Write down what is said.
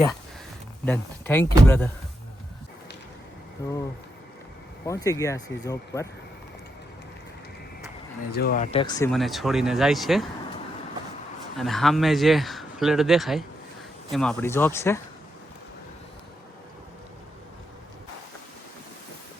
Done, thank you brother. તો પહોંચી ગયા છીએ જોબ પર અને જો આ ટેક્સી મને છોડીને જાય છે અને સામે જે ફ્લેટ દેખાય એમાં આપણી જોબ છે.